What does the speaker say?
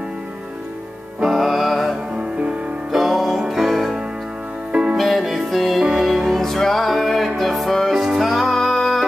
I don't get many things right the first time.